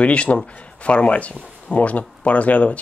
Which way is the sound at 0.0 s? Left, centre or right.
Left.